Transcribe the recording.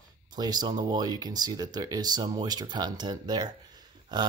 Placed on the wall, you can see that there is some moisture content there.